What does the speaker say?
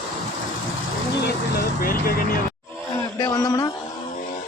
அப்படியே வந்தோம்னா.